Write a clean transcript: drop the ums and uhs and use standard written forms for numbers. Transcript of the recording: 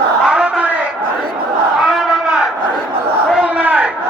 12 তারিখ সারা বাংলায়, খুলনায়।